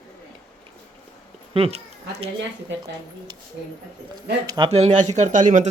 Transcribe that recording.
आपल्याला अशी करता आली. आपल्याला नाही अशी करता आली म्हणतात.